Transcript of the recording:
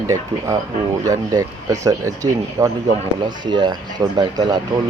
Yandex.ru Yandex เป็น Search Engine ยอดนิยมของรัสเซีย ส่วนแบ่งตลาดทั่ว